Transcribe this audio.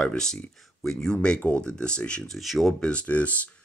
Driver's seat. When you make all the decisions, it's your business.